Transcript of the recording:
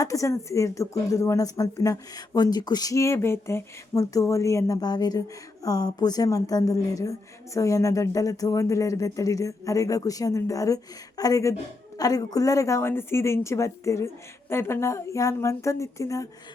ಮಾತ ಜನ ಸೇರ್ದ್ ಕುಲ್ದುದು ವನಸ್ ಮನ್ಪಿನ ಒಂಜಿ ಖುಷಿಯೇ ಬೇತೆ. ಮುಲ್ ತೂವೊಲಿ ಎನ್ನ ಬಾವೆರ್ ಪೂಜೆ ಮಂತೊಂದುಲ್ಲೆರ್. ಸೊ ಎನ್ನ ದೊಡ್ಡಲ ತೂವೊಂದುಲ್ಲೆರ್ ಬೆತ್ತಡಿಡ್, ಅರೆಗ್ಲ ಖುಷಿ ಆವೊಂದುಂಡು. ಅರೆಗ್ ಕುಲ್ಲರೆಗ್ ಆವಂದೆ ಸೀದಾ ಇಂಚಿ ಬತ್ತೆರ್. ದಾಯೆ ಪಂಡ ಯಾನ್ ಮಂತೊಂದಿತ್ತಿನ.